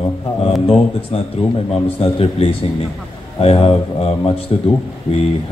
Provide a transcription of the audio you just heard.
No, that's not true. My mom is not replacing me. I have much to do. We